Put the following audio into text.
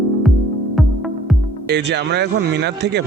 এই যে আমরা এখন মিনার থেকে।